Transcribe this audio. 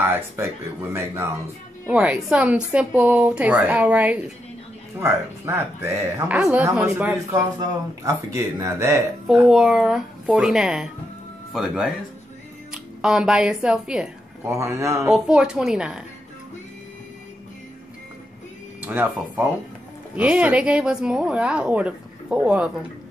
I expected with McDonald's. Right. Something simple, tastes all right. Right. It's not bad. How much do these cost though? I forget now that. $4.49. For the glass? By itself, yeah. $4.99? Or $4.29. And that for four? Yeah, they gave us more. I ordered four of them.